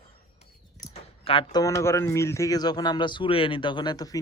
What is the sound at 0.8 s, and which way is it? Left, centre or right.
Speech, left.